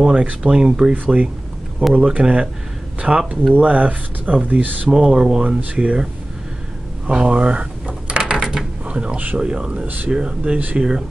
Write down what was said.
I want to explain briefly what we're looking at. Top left of these smaller ones here are, and I'll show you on this here, these here.